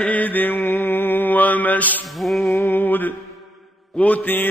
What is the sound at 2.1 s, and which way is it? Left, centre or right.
Music, centre.